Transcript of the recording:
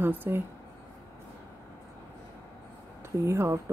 यहाँ से 3 हाफ।